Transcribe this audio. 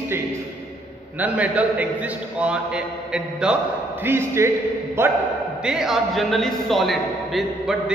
States. Non-metal exist at the three state, but they are generally solid. But